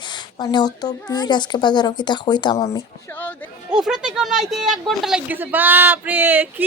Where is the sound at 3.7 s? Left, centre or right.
Centre.